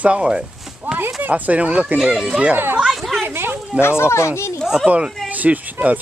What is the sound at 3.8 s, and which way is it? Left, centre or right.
Speech, left.